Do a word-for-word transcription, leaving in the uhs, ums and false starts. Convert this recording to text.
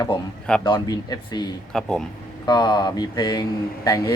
ครับผม ครับ ดอนวิน เอฟ ซี ครับผม ก็มีเพลงแต่งเอง